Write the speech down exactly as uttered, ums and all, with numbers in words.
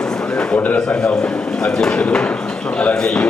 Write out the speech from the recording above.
ఓటర్ల సంఘం అధ్యక్షులు, అలాగే.